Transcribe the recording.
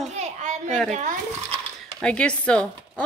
Okay, am I done? I guess so.